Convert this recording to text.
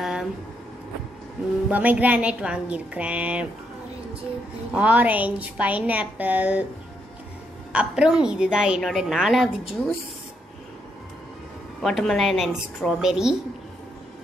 பொமைக்ரானட் வாங்கியிருக்கிறேன், orange, pineapple. அப்புறம் இதுதான் என்னோட நாலாவது juice, watermelon and strawberry.